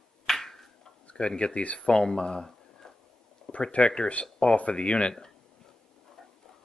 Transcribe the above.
Let's go ahead and get these foam protectors off of the unit.